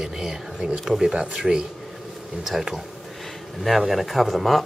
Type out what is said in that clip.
In here. I think there's probably about 3 in total. And now we're going to cover them up.